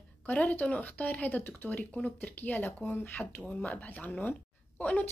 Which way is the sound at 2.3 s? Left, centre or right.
Left.